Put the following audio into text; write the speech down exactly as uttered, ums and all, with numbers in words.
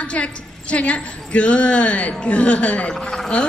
Object, Chenya. Good, good.